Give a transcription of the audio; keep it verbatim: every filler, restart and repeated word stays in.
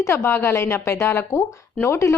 భాగాలైన పెదాలకు, నోటిలో.